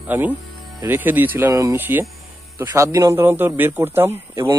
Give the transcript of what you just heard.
আমি রেখে দিয়েছিলাম মিশিয়ে। তো 7 দিন অন্তর অন্তর বের করতাম এবং